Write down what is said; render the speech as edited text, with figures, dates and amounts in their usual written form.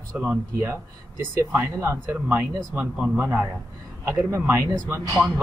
Epsilon किया, जिससे final answer -1.1 आया। अगर मैं -1.1।